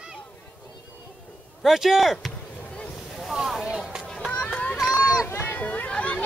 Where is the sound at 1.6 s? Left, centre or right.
Centre.